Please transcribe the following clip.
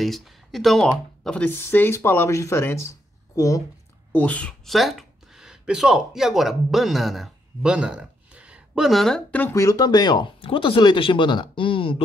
Então, ó, dá pra fazer 6 palavras diferentes com osso, certo? Pessoal, e agora? Banana. Banana. Banana, tranquilo também, ó. Quantas letras tem banana? 1,